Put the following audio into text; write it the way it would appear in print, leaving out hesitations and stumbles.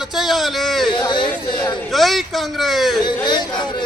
చేయాలి. జై కాంగ్రెస్.